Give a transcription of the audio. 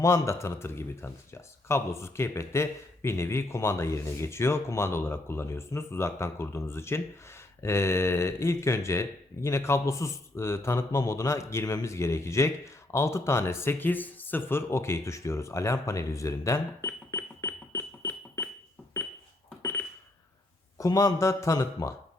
Kumanda tanıtır gibi tanıtacağız. Kablosuz keypad de bir nevi kumanda yerine geçiyor. Kumanda olarak kullanıyorsunuz uzaktan kurduğunuz için. İlk önce yine kablosuz tanıtma moduna girmemiz gerekecek. 6 tane 8 0 OK tuşluyoruz alarm paneli üzerinden. Kumanda tanıtma.